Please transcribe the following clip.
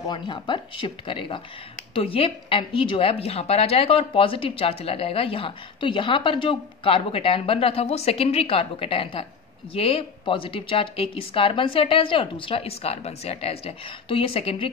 Bond यहाँ पर shift करेगा। तो ये Me जो है अब यहाँ पर आ जाएगा और पॉजिटिव चार्ज चला जाएगा यहाँ। तो यहाँ पर जो कार्बोकैटायन बन रहा था वो सेकेंडरी कार्बोकैटायन था। ये पॉजिटिव चार्ज एक इस कार्बन से अटैच्ड है और दूसरा इस कार्बन से अटैच्ड है, तो ये सेकेंडरी।